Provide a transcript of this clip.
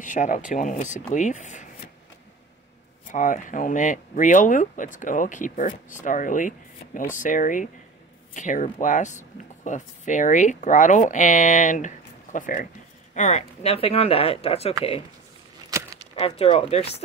Shout out to Unlisted Leaf. Pot Helmet. Riolu, let's go. Keeper. Starly. Milcery. Karrablast. Clefairy. Grotto, and Clefairy. Alright, nothing on that. That's okay. After all, there's